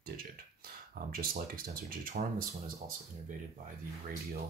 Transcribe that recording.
digit. Just like extensor digitorum, this one is also innervated by the radial